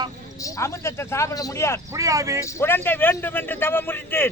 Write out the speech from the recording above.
அமிர்தத்தை சாப்பிட முடியாது. முடியாது. குழந்தை வேண்டும் என்று தவம் புரிந்தேன்.